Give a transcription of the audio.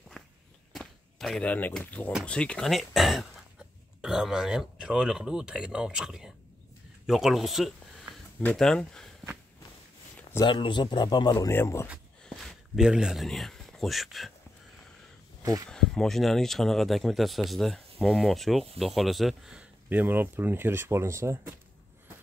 Taglarini ko'rsatadigan bo'lsak, qani ramani ham chiroyli qilib tagidan olib chiqilgan. Yoqilg'isi metan, zarur bo'lsa propan baloni ham bor. Beriladi uni ham qo'shib. Xo'p, mashinani hech qanaqa dokumentatsiyasida muammosi yo'q. Xudo xolasa bemalol pulini kelishib olinsa.